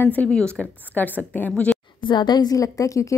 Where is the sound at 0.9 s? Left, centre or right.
Left.